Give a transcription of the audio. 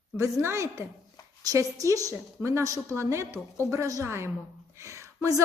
Ви знаєте, частіше ми нашу планету ображаємо. Ми